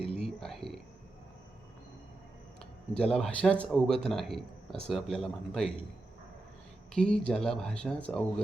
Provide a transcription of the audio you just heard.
आहे. ज्याला भाषाच अवगत नाही असं आपल्याला म्हणता येईल की ज्याला भाषाच अवगत.